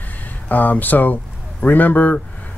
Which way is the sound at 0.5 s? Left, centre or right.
Left.